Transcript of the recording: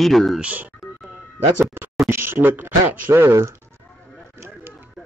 Eaters. That's a pretty slick patch there.